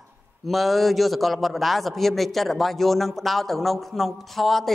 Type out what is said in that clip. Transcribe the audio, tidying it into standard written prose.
មើលយោសកលបុត្របដាសភាពនៃចិត្តរបស់យោនឹងផ្ដោតទៅក្នុងធម៌។